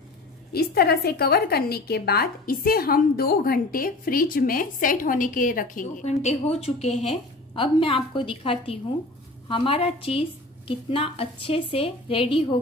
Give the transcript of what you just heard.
इस तरह से कवर करने के बाद इसे हम 2 घंटे फ्रिज में सेट होने के रखेंगे। 2 घंटे हो चुके हैं। अब मैं आपको दिखाती हूँ हमारा चीज़ कितना अच्छे से रेडी हो।